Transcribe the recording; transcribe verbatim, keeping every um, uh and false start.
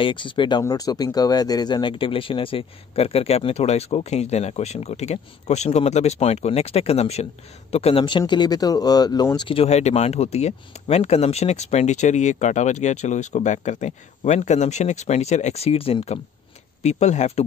Axis पे downward sloping curve है, there is a negative relation, ऐसे कर करके आपने थोड़ा इसको खींच देना क्वेश्चन को, ठीक है। क्वेश्चन को मतलब इस पॉइंट को। नेक्स्ट है कंजम्पशन। तो कंजम्पशन के लिए भी तो लोन्स की जो है डिमांड होती है। When consumption expenditure, ये काटा बच गया, चलो इसको बैक करते हैं। When consumption expenditure exceeds income, people have to